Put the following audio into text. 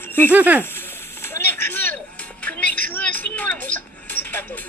근데 그 식물을 못 샀다 또.